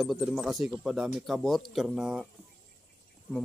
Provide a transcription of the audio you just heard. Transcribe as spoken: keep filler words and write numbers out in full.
Berterima kasih kepada Mikabot karena.